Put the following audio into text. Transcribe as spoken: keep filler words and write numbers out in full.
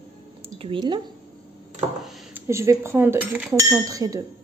D'huile. Je vais prendre du concentré de.